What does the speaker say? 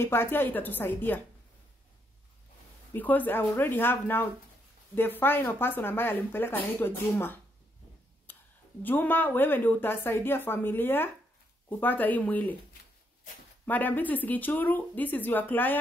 Nipatia itatusaidia because I already have now the final person ambaye alimpeleka anaitwa Juma. Juma, wewe ndio utasaidia familia kupata hii mwili. Madam Beatrice Gichuru, this is your client.